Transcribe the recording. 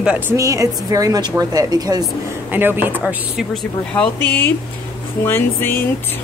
But to me, it's very much worth it because I know beets are super, super healthy, cleansing,